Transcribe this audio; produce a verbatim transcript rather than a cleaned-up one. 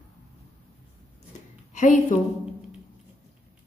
حيث.